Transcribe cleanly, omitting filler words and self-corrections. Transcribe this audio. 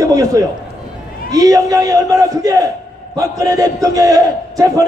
보겠어요. 이 영향이 얼마나 크게 박근혜 대통령의 재판에.